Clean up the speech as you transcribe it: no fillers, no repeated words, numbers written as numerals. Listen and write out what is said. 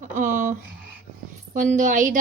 ಒಂದು 5.